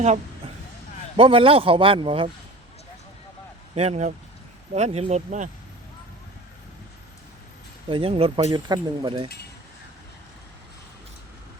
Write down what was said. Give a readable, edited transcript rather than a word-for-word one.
ครับ บ่มันเล่าเขาบ้านบ่ครับ แม่นครับบ่ท่านเห็นรถมา แต่ยังรถพอหยุดคันหนึ่งบัดนี้